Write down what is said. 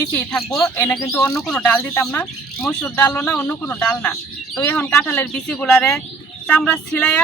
বিচি থাকবো, এনে কিন্তু অন্য কোনো ডাল দিতাম না, মসুর ডালও না, অন্য কোনো ডাল না। তো এখন কাঁঠালের বিচিগুলারে চামড়া ছিলাইয়া।